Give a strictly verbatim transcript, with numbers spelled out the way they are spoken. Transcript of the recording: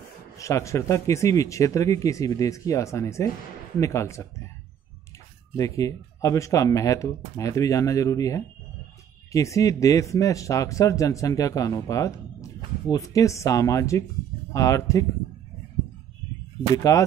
साक्षरता किसी भी क्षेत्र की, किसी भी देश की आसानी से निकाल सकते हैं। देखिए, अब इसका महत्व महत्व भी जानना जरूरी है। किसी देश में साक्षर जनसंख्या का अनुपात उसके सामाजिक आर्थिक विकास।